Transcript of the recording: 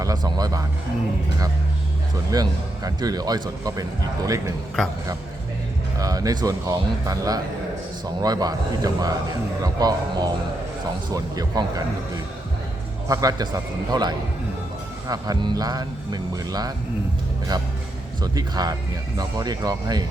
ตันละ 200 บาทนะครับ ส่วนเรื่องการช่วยเหลืออ้อยสดก็เป็นอีกตัวเลขหนึ่งนะครับ ในส่วนของตันละ 200 บาทที่จะมาเนี่ยเราก็มอง 2 ส่วนเกี่ยวข้องกันก็คือ ภาครัฐจะสนับสนุนเท่าไหร่ 5,000 ล้าน 10,000 ล้าน นะครับ ส่วนที่ขาดเนี่ยเราก็เรียกร้องให้